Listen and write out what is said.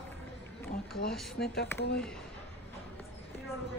Ой, классный такой.